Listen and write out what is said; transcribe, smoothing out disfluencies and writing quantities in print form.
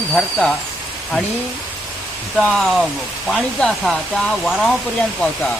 भरता आणि पाणी जे आसा त्या वारांव पर्यंत पावता.